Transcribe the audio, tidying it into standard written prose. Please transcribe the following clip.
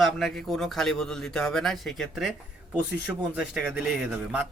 আপনাকে কোনো খালি বোতল দিতে হবে না, সেক্ষেত্রে 2550 টাকা দিলেই হয়ে যাবে।